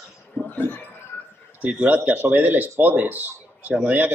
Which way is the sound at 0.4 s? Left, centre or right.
Left.